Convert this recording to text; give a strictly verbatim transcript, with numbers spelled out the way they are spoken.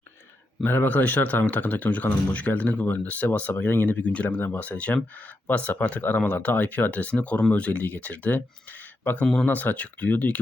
Merhaba arkadaşlar, Tamir Takım Teknoloji kanalıma hoş geldiniz. Bu bölümde size WhatsApp'a gelen yeni bir güncellemeden bahsedeceğim. WhatsApp artık aramalarda I P adresini koruma özelliği getirdi. Bakın bunu nasıl açıklıyor? Diyor ki